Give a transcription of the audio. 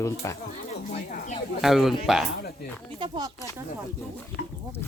เบิ่งป่า พาไปเบิ่งป่า มีแต่พอเกิดตัวสอน